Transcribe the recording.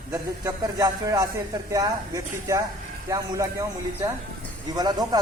जर चक्कर जास्त वेळ असेल तर त्या व्यक्तीच्या, त्या मुला किंवा मुलीच्या जीवाला धोका.